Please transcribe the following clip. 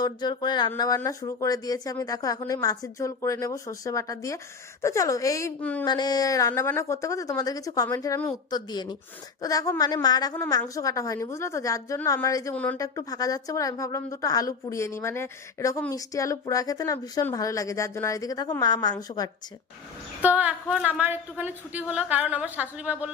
জোর করে রান্না বান্না শুরু করে দিয়েছি আমি। দেখো এখন এই মাছের ঝোল করে নেবো সর্ষে বাটা দিয়ে। তো চলো এই মানে রান্না বান্না করতে করতে তোমাদের কিছু কমেন্টের আমি উত্তর দিয়ে নিই। তো দেখো মানে মার এখনো মাংস কাটা হয়নি বুঝলো তো, যার জন্য আমার এই যে উনুনটা একটু ফাঁকা যাচ্ছে বলে আমি ভাবলাম দুটো আলু পুড়িয়ে নিই। মানে এরকম মিষ্টি আলু পোড়া খেতে না ভীষণ ভালো লাগে, যার জন্য। আর এদিকে দেখো মা মাংস কাটছে। তো এখন আমার একটুখানি ছুটি হলো, কারণ আমার শাশুড়ি মা বললো।